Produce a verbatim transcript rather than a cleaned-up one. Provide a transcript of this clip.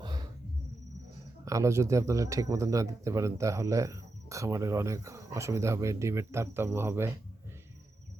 আলো যদি আপনারা ঠিক মতো না দিতে পারেন তাহলে খামারের অনেক অসুবিধা হবে, ডিমের তারতম্য হবে।